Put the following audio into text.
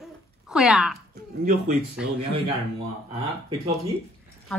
会啊。你就会吃，你还会干什么啊？会调皮？好。